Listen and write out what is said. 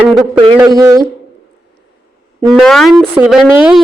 அன்பு பிள்ளையே, நான் சிவனே.